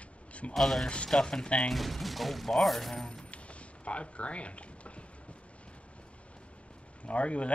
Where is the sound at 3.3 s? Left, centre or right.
Left.